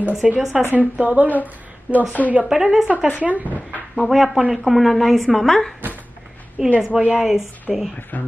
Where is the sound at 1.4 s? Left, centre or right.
Right.